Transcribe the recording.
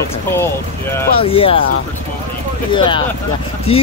It's cold, yeah. Well, yeah. Super smoky. Yeah. Do you